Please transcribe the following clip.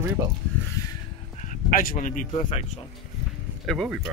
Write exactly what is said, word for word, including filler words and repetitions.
Rebuild. I just want to be perfect, so. It will be perfect.